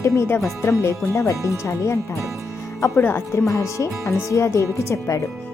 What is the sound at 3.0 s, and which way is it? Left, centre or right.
Speech, left.